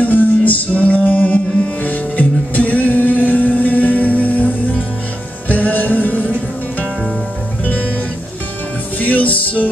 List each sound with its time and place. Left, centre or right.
0.0 s music: left
9.0 s music: left